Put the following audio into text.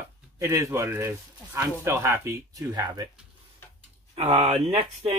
it is what it is. I'm still happy to have it. Next thing.